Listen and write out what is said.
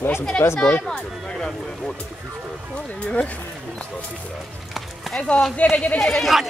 Lesz baj. Ez az, gyere, gyere, gyere, gyere!